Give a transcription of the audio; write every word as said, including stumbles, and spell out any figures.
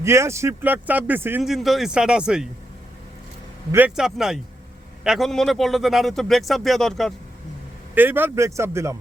Gear shift lock চাপ দিছি, engine তো স্টার্ট আছেই, ব্রেক চাপ নাই। এখন মনে পড়লো যে না রে, তো ব্রেক চাপ দেওয়া দরকার। এইবার ব্রেক চাপ দিলাম।